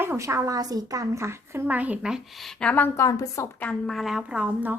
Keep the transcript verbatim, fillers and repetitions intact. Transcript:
ของชาวราศีกันย์ค่ะ ขึ้นมาเห็นไหมนะมังกรพฤษภกันมาแล้วพร้อมเนาะ